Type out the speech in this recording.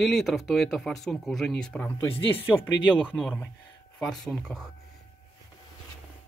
то эта форсунка уже неисправна. То есть здесь все в пределах нормы в форсунках.